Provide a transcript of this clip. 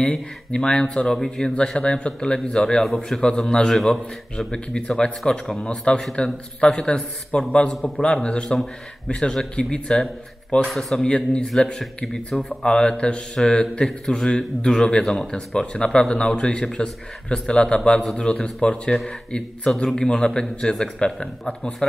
Nie mają co robić, więc zasiadają przed telewizory albo przychodzą na żywo, żeby kibicować skoczkom. No, stał się ten sport bardzo popularny. Zresztą myślę, że kibice w Polsce są jedni z lepszych kibiców, ale też tych, którzy dużo wiedzą o tym sporcie. Naprawdę nauczyli się przez te lata bardzo dużo o tym sporcie i co drugi można powiedzieć, że jest ekspertem. Atmosfera